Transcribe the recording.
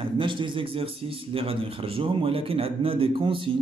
عندناش des exercices اللي غادي نخرجوهم، ولكن عندنا des consignes.